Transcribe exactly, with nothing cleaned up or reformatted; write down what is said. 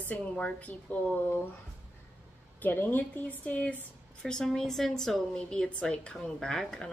Seeing more people getting it these days for some reason, so maybe it's like coming back. I don't